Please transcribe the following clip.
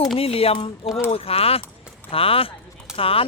ลูกนี้เหลี่ยม โอ้โหขา ขา ขา